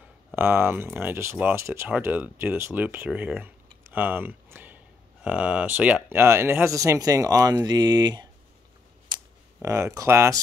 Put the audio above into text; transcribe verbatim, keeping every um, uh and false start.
Um, I just lost it. It's hard to do this loop through here. Um, uh, so yeah, uh, and it has the same thing on the uh, clasp.